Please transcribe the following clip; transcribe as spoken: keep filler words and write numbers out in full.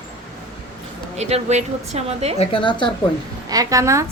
এটার ওয়েট হচ্ছে আমাদের এক আনা চার পয়েন্ট। এক আনা।